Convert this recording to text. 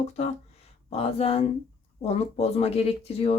Bazen onluk bozma gerektiriyor.